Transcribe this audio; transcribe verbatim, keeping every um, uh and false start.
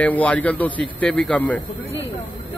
वो आजकल तो सीखते भी कम है। जी।